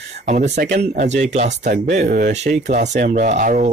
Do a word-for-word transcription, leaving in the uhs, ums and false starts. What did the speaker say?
আমাদের সেকেন্ড যে ক্লাস থাকবে, সেই ক্লাসে আমরা আরো।